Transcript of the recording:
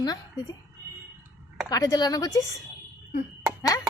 না দিদি, কাঠের জাল রান্না করছিস? হ্যাঁ।